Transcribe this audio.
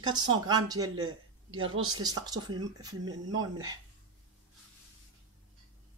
400 غرام ديال الرز اللي سلقته في الماء والملح.